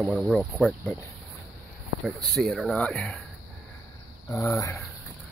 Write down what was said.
One real quick, but if I can see it or not.